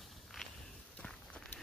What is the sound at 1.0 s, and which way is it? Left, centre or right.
Walk, centre.